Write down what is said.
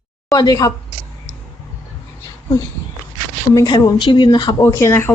สวัสดีครับ ผมเป็นใครผมชื่อวิมนะครับ โอเคนะครับ